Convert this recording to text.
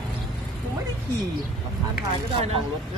ผมไม่ได้ขี่ ถ่ายก็ได้นะ